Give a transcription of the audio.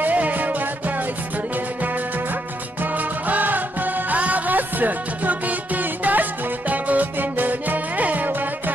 وطايس مريانا أغسل.